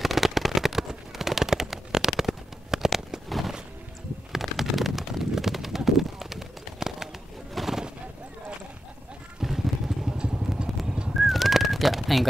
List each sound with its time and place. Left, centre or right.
0.0 s a sound: centre
3.3 s a sound: centre
5.9 s bird: centre
9.4 s vehicle: centre
10.1 s vehicle: right
10.7 s horse: centre
11.1 s bird: centre